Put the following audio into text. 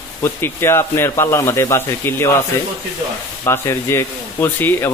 প্রত্যেকটা আপনার পাল্লার মধ্যে বাঁশের কিল্লিও আছে, বাঁশের যে কষি।